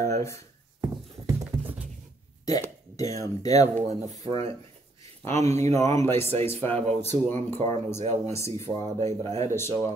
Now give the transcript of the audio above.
That damn devil in the front. I'm, you know, I'm Lace 502. I'm Cardinals L1C for all day, but I had to show off.